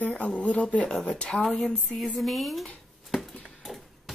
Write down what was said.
There a little bit of Italian seasoning.